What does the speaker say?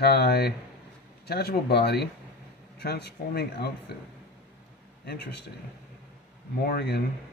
Kai, detachable body, transforming outfit. Interesting. Morrighan.